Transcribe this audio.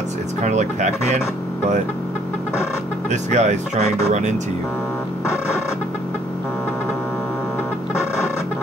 It's kind of like Pac-Man, but this guy is trying to run into you.